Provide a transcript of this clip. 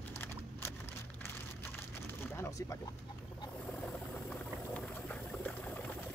Con cá đâu ship 30.